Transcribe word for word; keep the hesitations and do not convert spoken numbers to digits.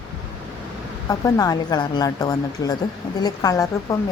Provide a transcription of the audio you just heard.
അപ്പോൾ നാല് കളറിലാട്ടോ വന്നിട്ടുള്ളത്. ഇതിൽ കളർ ഇപ്പം.